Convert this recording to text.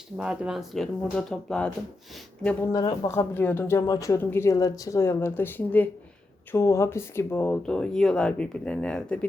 Merdiven siliyordum. Burada toplardım. Yine bunlara bakabiliyordum. Camı açıyordum. Giriyorlar, çıkıyorlardı. Şimdi çoğu hapis gibi oldu. Yiyorlar birbirlerini evde. Bir